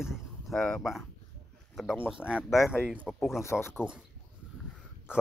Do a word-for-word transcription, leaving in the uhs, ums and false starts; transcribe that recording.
បាទកដុងក៏ស្អាតដែរហើយពពុះឡើងសស្គុះ។